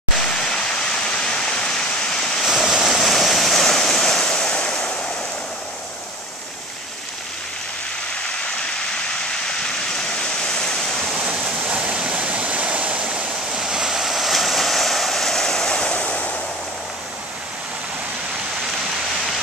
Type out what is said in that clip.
(no speech)